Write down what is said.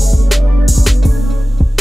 (no speech)